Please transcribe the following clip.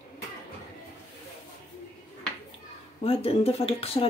وهاد نضيف هاد القشرة.